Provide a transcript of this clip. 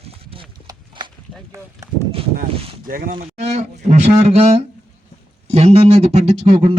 హుషారుగా ఎండ అనేది పట్టించుకోకుండా.